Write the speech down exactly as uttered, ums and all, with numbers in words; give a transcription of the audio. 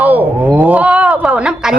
โอ้ โอ้เว้านำกัน